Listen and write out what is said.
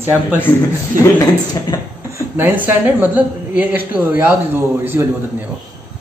Campus. 9th standard. ಮತ್ಲಬ್ ಎಷ್ಟು, ಯಾವ್ದು ಇಸಿವಲ್ಲಿ ಓದೋದು ನೀವು?